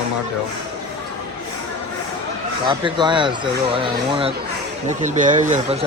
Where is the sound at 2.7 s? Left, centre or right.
Centre.